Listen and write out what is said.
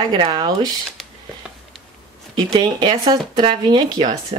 Graus. E tem essa travinha aqui, ó.